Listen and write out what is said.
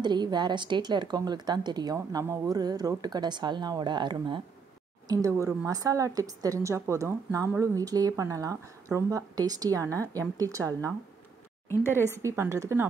மாதிரி வேறு ஸ்டேட்டில் இருக்கவங்களுக்கு தான் தெரியும் நம்ம ஊர் ரோட்டு கடை சால்னாவோட அருமை. இந்த ஒரு மசாலா டிப்ஸ் தெரிஞ்சால் போதும், நாமளும் வீட்டிலேயே பண்ணலாம் ரொம்ப டேஸ்டியான எம்டி சால்னா. இந்த ரெசிபி பண்ணுறதுக்கு நான்